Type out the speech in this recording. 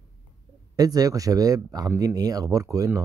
ازيكم يا شباب، عاملين إيه؟ أخباركم إيه النهارده؟